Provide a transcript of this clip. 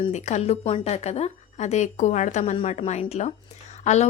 కల్లుప్పు అంటారు కదా, అదే ఎక్కువ వాడతామన్నమాట మా ఇంట్లో. అలా.